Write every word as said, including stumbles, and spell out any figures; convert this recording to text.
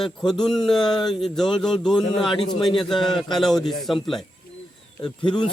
खोदून अ, जवळजवळ दोन अडीच महिन्याचा कालावधी संपलाय. फिरून.